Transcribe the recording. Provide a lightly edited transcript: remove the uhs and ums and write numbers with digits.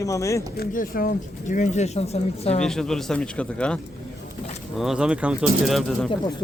Mamy? 50, 90 samica. 90 zł samiczka taka. No, zamykam to, otwieram, to zamykam.